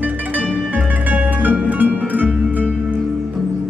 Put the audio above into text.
(no speech)